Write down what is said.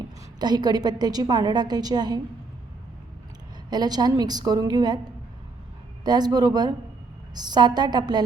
काही कढीपत्त्याची पानं टाकायची आहे. याला छान मिक्स करून घेऊयात. त्याचबरोबर 7-8 आपल्याला.